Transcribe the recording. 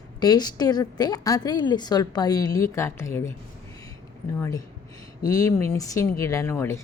Taste ಇರುತ್ತೆ, ಆದರೆ ಇಲ್ಲಿ ಸ್ವಲ್ಪ ಇಲಿ ಕಾಟ ಇದೆ ನೋಡಿ. ಈ ಮೆಣಸಿನ ಗಿಡ ನೋಡಿ.